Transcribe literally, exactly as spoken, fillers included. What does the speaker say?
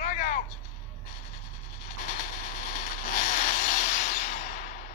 Frag out!